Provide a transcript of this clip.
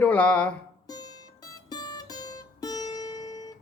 Dola.